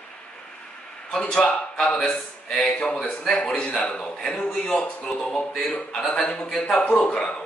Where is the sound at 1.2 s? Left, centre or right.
Centre.